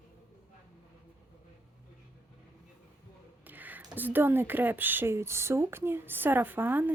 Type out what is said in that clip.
З Дони Креп шиють сукні, сарафани.